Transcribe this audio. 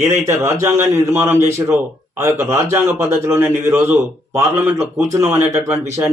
ఏదైతే రాజ్యాంగాన్ని నిర్మాణం చేసిరో ఆ యొక్క రాజ్యాంగ పద్ధతిలోనే నువ్వు ఈరోజు పార్లమెంట్లో కూర్చున్నావు అనేటటువంటి విషయాన్ని.